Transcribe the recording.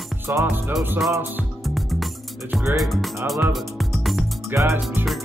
Sauce, no sauce. It's great. I love it. Guys, be sure to